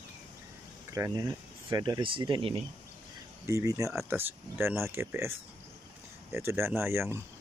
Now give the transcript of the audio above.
Kerana Felda Residence ini dibina atas dana KPF, iaitu dana yang